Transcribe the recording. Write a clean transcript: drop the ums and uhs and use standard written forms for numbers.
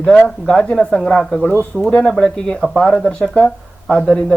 ಗಾಜಿನ ಸಂಗ್ರಾಹಕಗಳು ಸೂರ್ಯನ ಬೆಳಕಿಗೆ ಅಪಾರದರ್ಶಕ. ಆದ್ದರಿಂದ.